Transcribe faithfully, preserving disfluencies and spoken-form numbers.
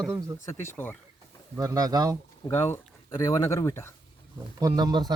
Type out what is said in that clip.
तुमचं? सतीश पवार. बरं ना, गाव? गाव रेवानगर, विटा. फोन नंबर सांगा.